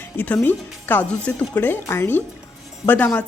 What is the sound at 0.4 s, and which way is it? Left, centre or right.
Speech, left.